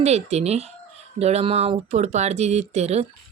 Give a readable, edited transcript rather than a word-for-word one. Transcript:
ಇತ್ತೀನಿ. ದೊಡ್ಡಮ್ಮ ಉಪ್ಪುಡು ಪಾಡ್ದಿತ್ತಿತ್ತೆರ್.